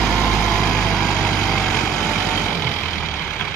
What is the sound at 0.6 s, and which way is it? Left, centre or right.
Vehicle, centre.